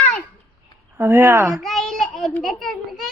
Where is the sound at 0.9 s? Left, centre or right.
Right.